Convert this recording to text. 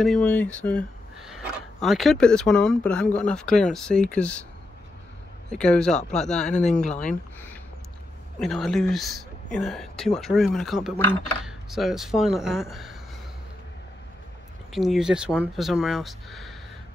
Anyway, so I could put this one on, but I haven't got enough clearance, see, because it goes up like that in an incline. You know, I lose, you know, too much room and I can't put one in. So it's fine like that. You can use this one for somewhere else.